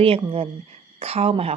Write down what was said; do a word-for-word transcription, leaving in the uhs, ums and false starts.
รียกเงินเข้ามาหา